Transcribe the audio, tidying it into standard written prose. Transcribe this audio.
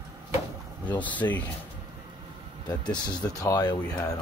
You'll see that this is the tire we had